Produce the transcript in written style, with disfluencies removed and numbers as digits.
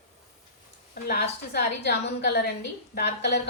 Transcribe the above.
Last sorry jamun colour అండి, dark colour.